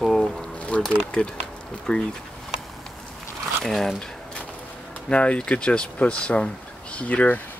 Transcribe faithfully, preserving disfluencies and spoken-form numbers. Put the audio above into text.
Hole where they could breathe. And now you could just put some heater.